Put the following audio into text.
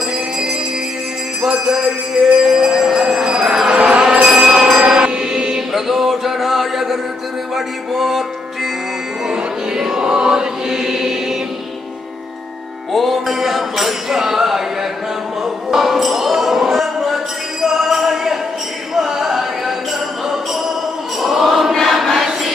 பிரதோஷநாயகர் திருவடி போற்றி. ஓம் நம சிவாய நம. ஓம் நம சிவாய சிவாய நம. ஓம்.